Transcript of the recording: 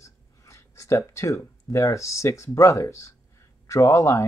Step 2. There are 6 brothers. Draw a line.